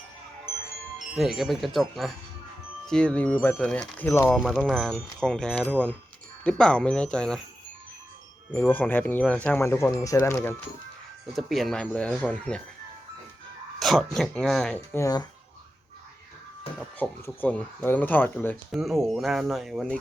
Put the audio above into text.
นี่ก็เป็นกระจกนะ ที่รีวิวไปตัวเนี้ยที่รอมาตั้งนานของแท้ทุกคน หรือเปล่าไม่แน่ใจนะ ไม่รู้ว่าของแท้เป็นงี้ป่ะช่างมันทุกคนใช้ได้เหมือนกัน เราจะเปลี่ยนใหม่หมดเลยนะทุกคนเนี่ย ถอดอย่างง่ายเนี่ยนะ ครับผมทุกคนเราจะมาถอดกันเลยโอ้โหนานหน่อยวันนี้